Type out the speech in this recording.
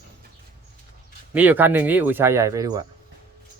มีอยู่คันหนึ่งที่อูชายใหญ่ไปดูอะ